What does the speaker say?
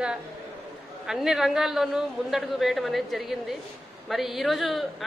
అన్ని రంగాల్లోనూ ముందడుగు వేయడం అనేది జరిగింది. మరి ఈరోజు